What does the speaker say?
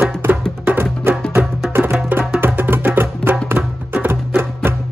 (no speech)